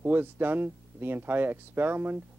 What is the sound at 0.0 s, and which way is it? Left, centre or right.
Speech, right.